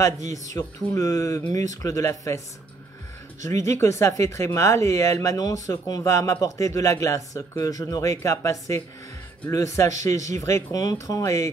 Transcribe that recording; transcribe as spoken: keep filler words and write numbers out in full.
Sur tout le muscle de la fesse. Je lui dis que ça fait très mal et elle m'annonce qu'on va m'apporter de la glace, que je n'aurai qu'à passer le sachet givré contre et.